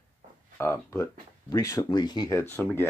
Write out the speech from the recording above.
But recently he had some